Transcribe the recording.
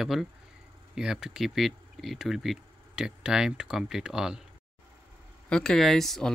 You have to keep it. It will be take time to complete all. Okay guys, all.